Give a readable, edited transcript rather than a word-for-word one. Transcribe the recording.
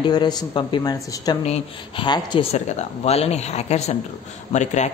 యాంటీవైరస్ని పంపి మన సిస్టమ్ని హ్యాక్ చేస్తారు కదా, వాళ్ళని హ్యాకర్స్ అంటారు. మరి క్రాక్.